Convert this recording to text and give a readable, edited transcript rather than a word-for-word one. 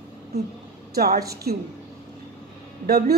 to charge Q. W.